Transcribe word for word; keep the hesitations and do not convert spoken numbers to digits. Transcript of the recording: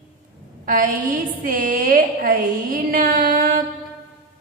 ऐ से ऐनक।